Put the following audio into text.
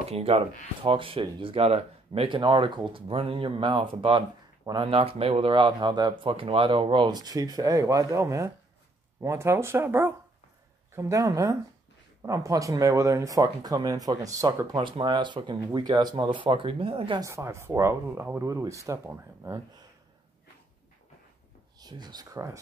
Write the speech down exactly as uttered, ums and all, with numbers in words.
You gotta talk shit. You just gotta make an article to run in your mouth about when I knocked Mayweather out and how that fucking Wydell Rhodes cheap shit. Hey, Wydell, man. You want a title shot, bro? Come down, man. When I'm punching Mayweather and you fucking come in, fucking sucker punched my ass, fucking weak ass motherfucker. Man, that guy's five four. I would, I would literally step on him, man. Jesus Christ.